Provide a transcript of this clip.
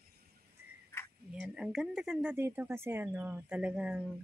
Yan, ang ganda-ganda dito kasi ano, talagang